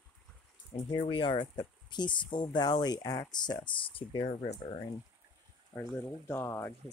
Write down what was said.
And here we are at the Peaceful Valley access to Bear River, and our little dog.